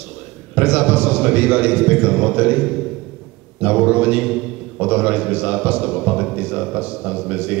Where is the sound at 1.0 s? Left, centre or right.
Centre.